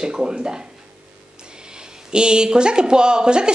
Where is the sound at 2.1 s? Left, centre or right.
Right.